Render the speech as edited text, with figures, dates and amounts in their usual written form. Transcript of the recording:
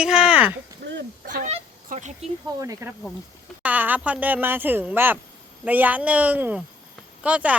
ค่ะ ลื่น ขอ trekking pole หน่อยครับผม พอเดินมาถึงแบบระยะหนึ่ง ก็จะ